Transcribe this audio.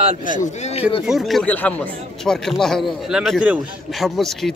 كاين الفول كاين الحمص. تبارك الله. لا ما دراوش. الحمص.